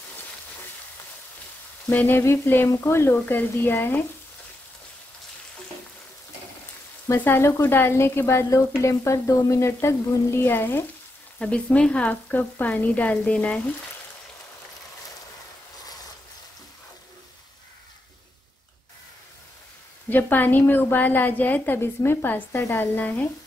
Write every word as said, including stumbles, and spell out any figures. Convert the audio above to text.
मैंने अभी फ्लेम को लो कर दिया है। मसालों को डालने के बाद लो फ्लेम पर दो मिनट तक भून लिया है। अब इसमें हाफ कप पानी डाल देना है। जब पानी में उबाल आ जाए तब इसमें पास्ता डालना है।